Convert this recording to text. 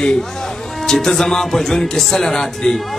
چې ته زما په ژوند کې سله راتلې.